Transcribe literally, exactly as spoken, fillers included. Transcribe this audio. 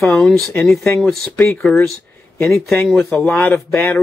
Phones, anything with speakers, anything with a lot of battery.